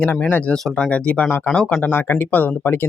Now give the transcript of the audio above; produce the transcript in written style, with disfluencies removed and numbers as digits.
ஏன்னா மேனேஜர் சொல்கிறாங்க, தீபா நான் கனவு கண்டனா கண்டிப்பாக அது வந்து பழிக்கும்.